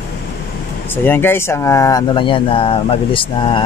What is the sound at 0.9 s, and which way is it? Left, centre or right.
Speech, centre.